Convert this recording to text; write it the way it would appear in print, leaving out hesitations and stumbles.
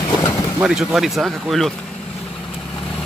Смотри, что творится, а? Какой лед.